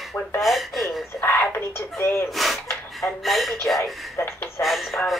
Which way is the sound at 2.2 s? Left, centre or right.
Centre.